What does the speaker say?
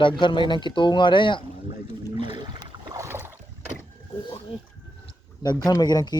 Daghan may nang kitunga dai nya. Malay yung animal. Daghan may ginang.